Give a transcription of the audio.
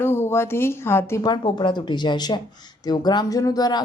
હોવાથી હાથી પણ પોપડા તૂટી જાય છે તેવું ગ્રામજનો દ્વારા.